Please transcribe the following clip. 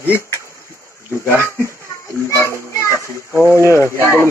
Juga ini baru kasih. Oh ya, belum.